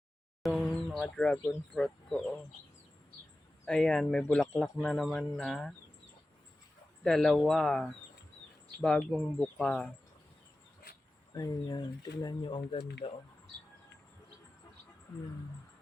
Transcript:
Yung mga dragon fruit ko, oh. Ayan, may bulaklak na naman na dalawa. Bagong buka. Ayan, tignan nyo, ang ganda, oh. Ayan.